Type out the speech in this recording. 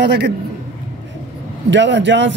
था कि जहाँ।